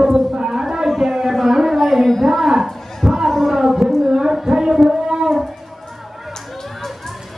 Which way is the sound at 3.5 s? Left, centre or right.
Centre.